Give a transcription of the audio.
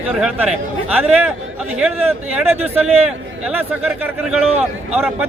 ಅವರು ಹೇಳ್ತಾರೆ. ಆದರೆ ಅದು ಹೇಳಿದ ಎರಡೇ ದಿವಸದಲ್ಲಿ ಎಲ್ಲ ಸಕ್ಕರೆ ಕಾರ್ಖಾನೆಗಳು ಅವರ.